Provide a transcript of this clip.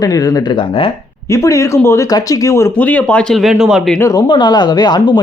இருந்துட்டு இருக்காங்க. இப்படி இருக்கும்போது கட்சிக்கு ஒரு புதிய பாய்ச்சல் வேண்டும் அப்படின்னு ரொம்ப நாளாகவே அன்புமணி.